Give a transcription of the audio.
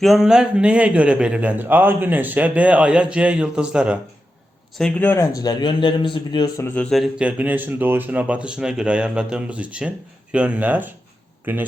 Yönler neye göre belirlenir? A. Güneşe, B. Ay'a, C. Yıldızlara. Sevgili öğrenciler, yönlerimizi biliyorsunuz, özellikle güneşin doğuşuna batışına göre ayarladığımız için yönler güneş.